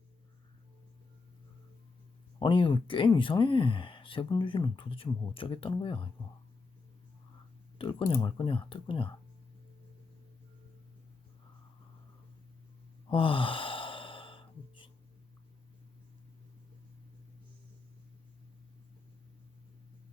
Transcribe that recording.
아니, 이거 게임 이상해. 세 번 유지는 도대체 뭐 어쩌겠다는 거야, 이거. 뜰 거냐 말 거냐, 뜰 거냐. 아.